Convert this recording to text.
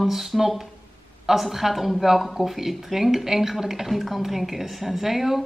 Snob als het gaat om welke koffie ik drink. Het enige wat ik echt niet kan drinken is Senseo.